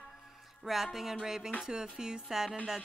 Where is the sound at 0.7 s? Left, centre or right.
Centre.